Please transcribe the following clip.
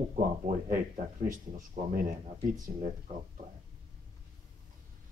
Kukaan voi heittää kristinuskoa menemään vitsin letkauttaen.